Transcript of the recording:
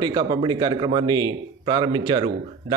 టీకా పంపిణీ కార్యక్రమాన్ని ప్రారంభించారు.